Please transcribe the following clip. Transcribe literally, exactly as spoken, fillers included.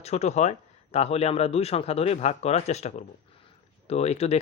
ছোট হয় তাহলে আমরা দুই সংখ্যা ধরে ভাগ করার চেষ্টা করব। তো একটু।